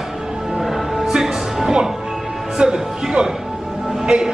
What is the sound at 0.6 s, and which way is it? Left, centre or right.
Music, centre.